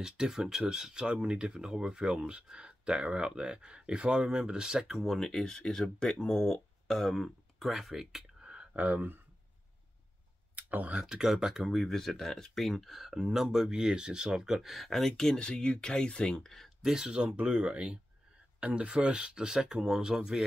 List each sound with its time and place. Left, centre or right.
0.0 s speech: centre
4.8 s speech: centre
5.3 s speech: centre
7.6 s speech: centre
8.5 s a sound: right
10.5 s a sound: right
11.1 s speech: centre
11.6 s speech: centre
14.7 s speech: centre
15.3 s speech: left
16.4 s speech: centre
16.8 s speech: centre